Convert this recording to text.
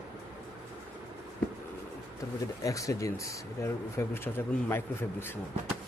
তারপর যেটা X ray jeans, এটার ফেব্রিক্সটা হচ্ছে আপনার মাইক্রো ফেব্রিক্সের মধ্যে।